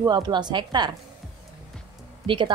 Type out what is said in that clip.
12 hektar. Diketahui